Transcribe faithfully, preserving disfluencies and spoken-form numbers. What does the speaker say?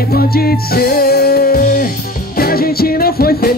Pode dizer que a gente não foi feliz.